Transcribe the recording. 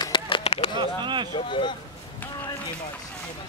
Good work. Good work.